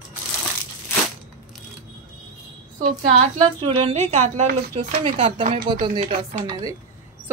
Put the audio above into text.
So catalogue చూడండి, catalogue look చూస్తే మీకు అర్థమైపోతుంది ఈ డ్రెస్ అనేది. సో.